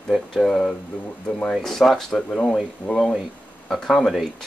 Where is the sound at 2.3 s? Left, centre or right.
Centre.